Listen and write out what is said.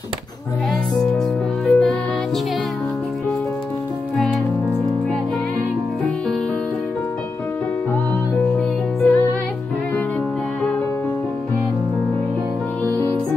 Presents for the children, wrapped in red and green. All the things I've heard about and never really.